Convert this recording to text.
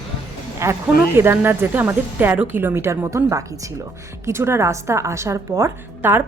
এখনও কেদারনাথ যেতে আমাদের 13 কিলোমিটার মতন বাকি ছিল। কিছুটা রাস্তা আসার পর তার।